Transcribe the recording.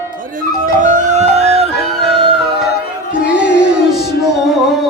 Krishna.